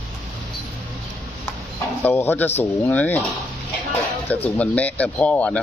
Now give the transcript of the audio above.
โตเขาจะสูงนะนี่ จะสูงเหมือนแม่พ่อนะ